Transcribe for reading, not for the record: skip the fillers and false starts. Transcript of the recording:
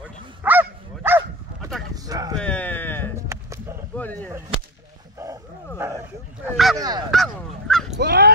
A tak super. Výborně. Super.